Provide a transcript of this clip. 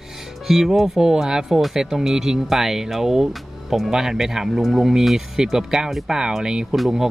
Hero 4 ฮะ4เซตตรงนี้ทิ้งไป แล้วผมก็หันไปถามลุงลุงมี10กับ9หรือเปล่าอะไรอย่างงี้คุณลุงเขา